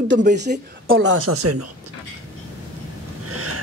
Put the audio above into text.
Dambeysay oo la aasaasay noqotay.